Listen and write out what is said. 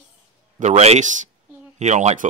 The race? Yeah. You don't like football?